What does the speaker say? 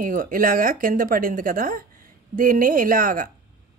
ఇలాగా కింద పడింది కదా, దీన్ని ఇలాగా.